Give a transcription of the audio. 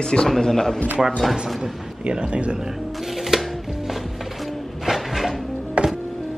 See something's in the oven before I burn something. Yeah, nothing's in there.